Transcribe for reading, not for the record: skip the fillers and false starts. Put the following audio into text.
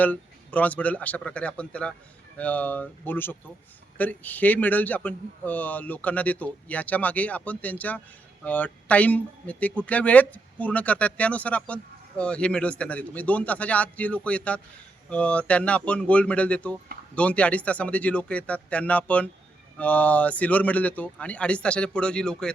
Bronze medal अशा प्रकारे आपण त्याला बोलू शकतो. तर हे मेडल जे आपण लोकांना देतो, याच्या मागे आपण त्यांच्या टाईम, ते कुठल्या वेळेत पूर्ण करतात त्यानुसार आपण हे मेडल्स त्यांना देतो. म्हणजे 2 तासाच्या आत जे लोक येतात त्यांना आपण गोल्ड मेडल देतो. 2 ते 2.5 तासामध्ये जे लोक येतात त्यांना आपण सिल्वर मेडल देतो आणि 2.5 तासाच्या पुढं जी लोक येतात.